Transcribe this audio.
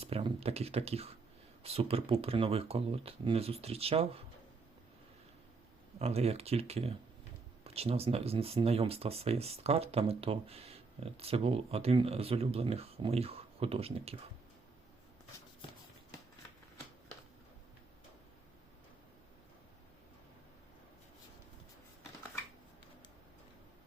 Прям таких супер-пупер нових колод не зустрічав. Але як тільки починав знайомство своє з картами, то це був один з улюблених моїх художників.